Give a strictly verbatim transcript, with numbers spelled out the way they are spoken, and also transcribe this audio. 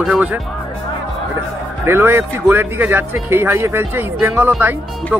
বসে বসে। Railway FC গোলের দিকে যাচ্ছে, খেই হারিয়ে ফেলছে। ইস্ট বেঙ্গলও তাই, দুটো।